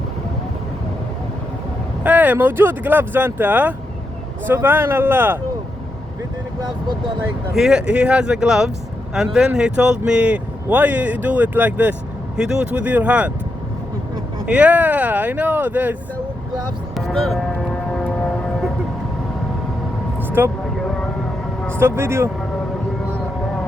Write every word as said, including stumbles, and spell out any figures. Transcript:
ايه، موجود gloves انت، ها؟ سبحان الله. بدون gloves برضه أنا يقدر. He he has a gloves and then he told me, "Why you do it like this?" He do it with your hand. Yeah, I know this. Without gloves. Stop. Stop video.